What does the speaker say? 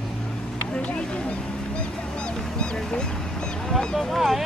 Vai tomar.